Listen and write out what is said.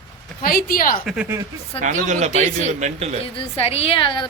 பைத்தியா. நான் சொல்ல பைத்தியம் மென்டல். இது சரியே ஆகாத.